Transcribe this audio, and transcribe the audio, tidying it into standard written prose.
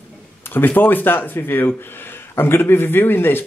So before we start this review, I'm going to be reviewing this.